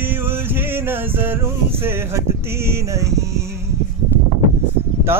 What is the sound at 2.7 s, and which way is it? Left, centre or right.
Music, right.